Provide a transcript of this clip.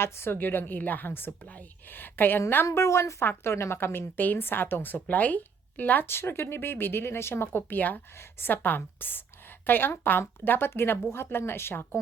Atso gyud ang ilahang supply. Kay ang number one factor na maka-maintain sa atong supply, latch ra gyud ni baby, dili na siya makopya sa pumps. Kay ang pump dapat ginabuhat lang na siya kung